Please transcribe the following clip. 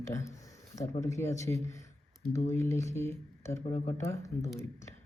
তারপরে কি আছে? 2 লিখি, তারপরে কটা? 2।